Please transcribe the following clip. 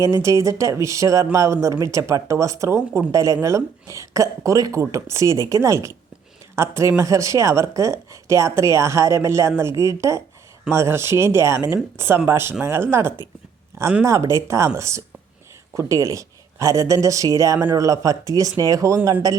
ചെയ്തിട്ട് വിശ്വകർമാവ് നിർമ്മിച്ച പട്ടുവസ്ത്രവും കുണ്ടലങ്ങളും കുറിക്കൂട്ടും സീതയ്ക്ക് നൽകി. അത്രി മഹർഷി അവർക്ക് രാത്രി ആഹാരമെല്ലാം നൽകിയിട്ട് മഹർഷിയും രാമനും സംഭാഷണങ്ങൾ നടത്തി. അന്ന് അവിടെ താമസിച്ചു. കുട്ടികളെ, ഭരതന്റെ ശ്രീരാമനുള്ള ഭക്തിയും സ്നേഹവും കണ്ടല്ലോ.